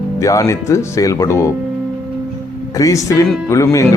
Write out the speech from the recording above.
தியானித்து செயல்படுவோம். கிறிஸ்துவின் விழுமியங்கள்.